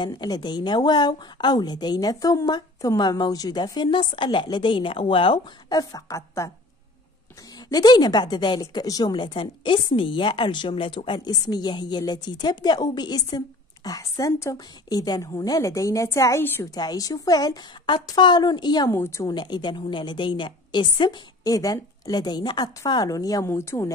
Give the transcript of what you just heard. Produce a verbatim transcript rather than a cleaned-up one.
لدينا واو، أو لدينا ثم، ثم موجودة في النص، لا، لدينا واو فقط. لدينا بعد ذلك جملة اسمية. الجملة الاسمية هي التي تبدأ باسم. أحسنتم. إذا هنا لدينا تعيش، تعيش فعل، أطفال يموتون، إذا هنا لدينا اسم، إذا لدينا أطفال يموتون.